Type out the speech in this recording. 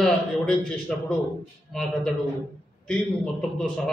Evidence చేసినప్పుడు మాకు అతడు టీం మొత్తంతో సహా.